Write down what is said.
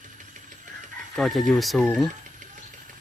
ก็จะอยู่สูง